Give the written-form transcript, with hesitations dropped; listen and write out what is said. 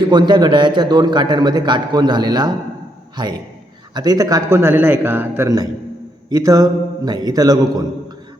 कोणत्या घड्याळाच्या दोन काट्यांमध्ये काटकोन झालेला आहे? आता इथं काटकोन झालेला आहे का? तर नाही. इथं नाही, इथं लघुकोन.